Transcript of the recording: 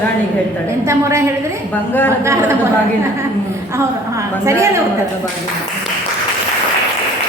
ರಾಣಿಗೆ ಹೇಳ್ತಾಳೆ. ಎಂಥ ಮೊರ ಹೇಳಿದ್ರಿ? ಬಂಗಾರದ ಮೊರದ ಬಾಗಿನ. ಹೌದು, ಸರಿಯಾದ ಉತ್ತರ. ಬಾಗಿನ.